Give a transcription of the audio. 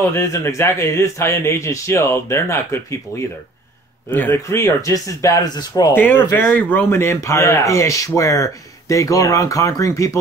It isn't exactly. It is tied into Agent S.H.I.E.L.D. They're not good people either. The Kree are just as bad as the Skrull. They are very Roman Empire-ish, where they go around conquering people.